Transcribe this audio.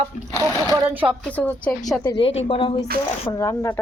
উপকরণ সব কিছু হচ্ছে একসাথে রেডি করা হয়েছে। এখন রান্নাটা।